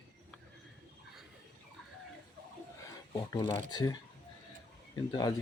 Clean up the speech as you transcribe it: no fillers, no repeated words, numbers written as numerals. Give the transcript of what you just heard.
পটল আছে, কিন্তু আজ।